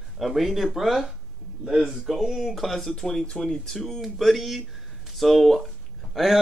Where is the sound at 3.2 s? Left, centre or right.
Left.